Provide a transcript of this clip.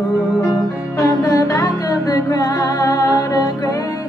From the back of the crowd, a gray.